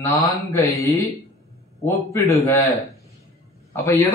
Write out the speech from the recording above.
4ஐ ஒப்பிடுக. அப்ப எதை